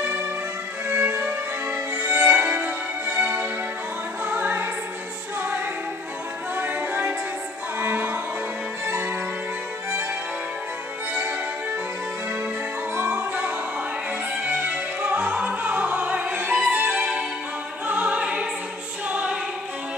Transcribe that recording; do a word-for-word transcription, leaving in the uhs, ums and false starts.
Arise, shine, for thy light is come. Arise, arise, arise, shine.